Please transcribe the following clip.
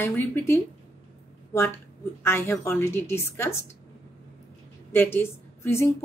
I am repeating what I have already discussed, that is freezing.